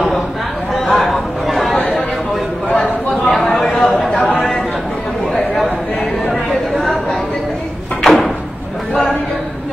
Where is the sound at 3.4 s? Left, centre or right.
Centre.